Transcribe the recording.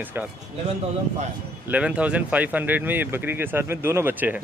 इसका? 11,500। 11,500 में ये बकरी के साथ में दोनों बच्चे हैं।